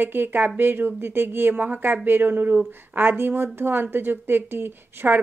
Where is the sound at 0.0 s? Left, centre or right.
Right.